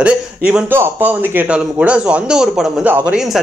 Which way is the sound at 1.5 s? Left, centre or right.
Centre.